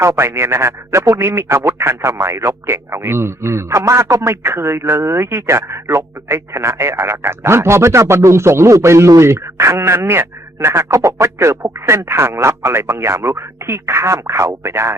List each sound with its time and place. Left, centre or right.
0.0 s speech: right